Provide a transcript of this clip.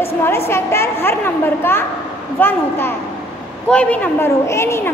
Smallest factor हर number का 1 होता है, कोई भी नंबर हो, एनी।